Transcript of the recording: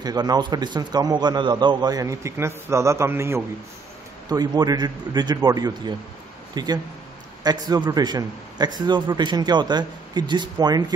ना उसका डिस्टेंस कम होगा ना ज़्यादा होगा, यानी थिकनेस ज़्यादा कम नहीं होगी, तो वो रिजिड बॉडी होती है, ठीक है। Axis of rotation, axis of rotation क्या होता है कि जिस पॉइंट के